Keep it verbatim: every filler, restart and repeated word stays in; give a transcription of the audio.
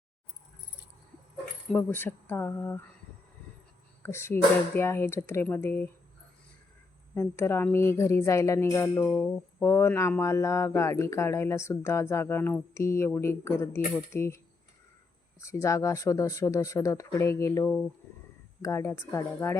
बघू शकता कशी गर्दी आहे जत्रेमध्ये. नंतर आम्ही घरी जायला निघालो, पण आम्हाला गाडी काढायला सुद्धा जागा नव्हती, एवढी गर्दी होती. अशी जागा शोधत शोधत शोधत पुढे गेलो, गाड्याच गाड्या गाड्या.